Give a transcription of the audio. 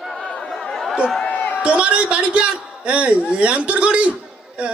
তো তোমার এই বাড়িটা এই আন্তর্গড়ি।